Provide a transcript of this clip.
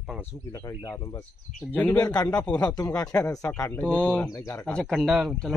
500 की लकड़ी ला तुम बस। तो जंगल कंडा पूरा तुम का कह रहे कंडा तो अच्छा कंडा चलो।